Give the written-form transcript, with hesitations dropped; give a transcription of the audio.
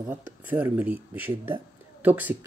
Firmly بشدة. Toxic.